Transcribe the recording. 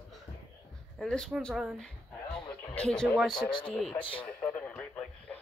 And this one's on KJY 68.